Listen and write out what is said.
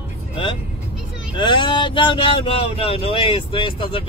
Hã? Ah, não, não, não, não, não é esse, não é esse que estás a